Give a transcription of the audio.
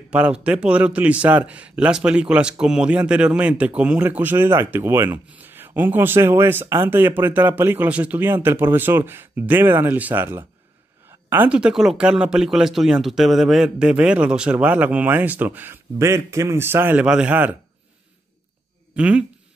Para usted poder utilizar las películas, como dije anteriormente, como un recurso didáctico, bueno, un consejo es, antes de proyectar la película a los estudiantes, el profesor debe de analizarla. Antes de usted colocar una película al estudiante, usted debe de verla, de observarla como maestro, ver qué mensaje le va a dejar.